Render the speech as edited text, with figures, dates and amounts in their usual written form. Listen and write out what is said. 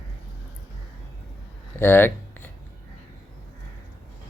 1।